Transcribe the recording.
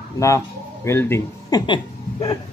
Na welding.